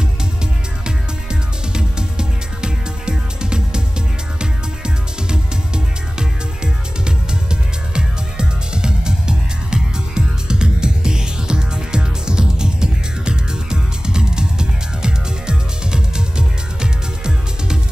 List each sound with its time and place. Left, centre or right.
0.8 s music: centre